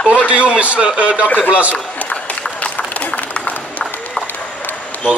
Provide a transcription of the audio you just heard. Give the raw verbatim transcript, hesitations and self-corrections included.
Over to you, Mister Uh, Doctor Gulaso.